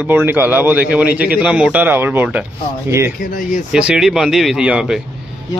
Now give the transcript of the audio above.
Bolt निकाला, वो देखें वो नीचे कितना मोटा रावल बोल्ट है। हाँ, ये सीढ़ी बांधी हुई थी यहाँ पे।